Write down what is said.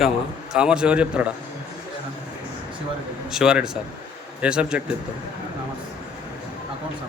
Commerce ఎవరు చెప్తారా? Sivareddy sir. ఏ subject చెప్తారు? Commerce, accounts.